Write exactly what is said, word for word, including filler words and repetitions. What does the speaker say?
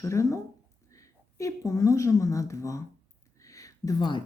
Ширину і помножимо на два. два.